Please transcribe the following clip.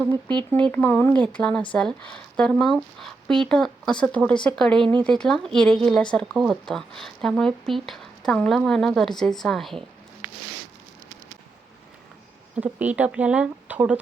तुम्ही पीठ नीट मळून घेतला नसाल तर मग पीठ असं थोडेसे कडेने त्याला इरे गेल्यासारखं होतं, त्यामुळे पीठ चांगलं मळणं गरजेचं आहे. आता पीठ आपल्याला थोडं.